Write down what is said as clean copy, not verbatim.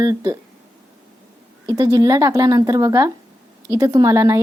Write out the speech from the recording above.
इथं जिल्हा टाकल्यानंतर बघा, इथं तुम्हाला ना.